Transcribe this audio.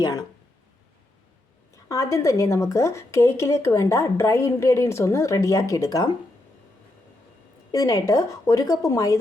ആണ്. ആദ്യം തന്നെ നമുക്ക് കേക്കിലേക്ക് വേണ്ട ഡ്രൈ ഇൻഗ്രീഡിയൻസ് ഒന്ന് റെഡിയാക്കിയെടുക്കാം. ഇതിനായിട്ട് 1 കപ്പ് മൈദ.